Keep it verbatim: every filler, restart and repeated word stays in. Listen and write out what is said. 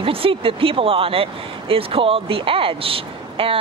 You can see the people on it, is called The Edge. And